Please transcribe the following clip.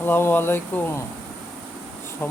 আসসালামু আলাইকুম।